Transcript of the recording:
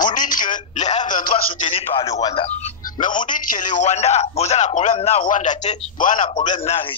Vous dites que les M23 soutenu par le Rwanda. Mais vous dites que le Rwanda, vous avez un problème na Rwanda te, vous avez un problème na.